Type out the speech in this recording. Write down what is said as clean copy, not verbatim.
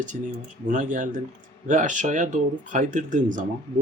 Seçeneği var. Buna geldim ve aşağıya doğru kaydırdığım zaman.